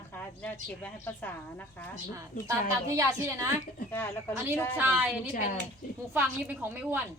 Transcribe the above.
นะคะแล้วเก็บไว้ให้ภาษานะคะ ตามที่ยาชีเลยนะ จ้าแล้วก็ อันนี้ลูกชายอันนี้เป็นหูฟังนี่เป็นของไม่อ้วน